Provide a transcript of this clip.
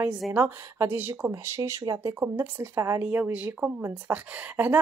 المايزينا غادي يجيكم هشيش ويعطيكم نفس الفعالية ويجيكم منتفخ. هنا.